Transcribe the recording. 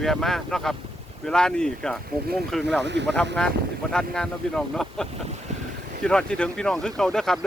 แวะมาเนาะครับ เวลานี้ก็6 โมงครึ่งแล้วมันสิบ่ทำงานสิบ่ทันงานเนาะพี่น้องเนาะ คิดฮอดคิดถึงพี่น้องคือเก่าเด้อครับ